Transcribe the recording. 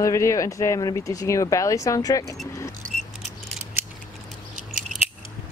Another video, and today I'm going to be teaching you a Balisong trick.